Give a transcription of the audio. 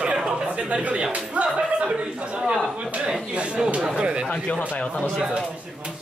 これね。環境破壊は楽しいぞ。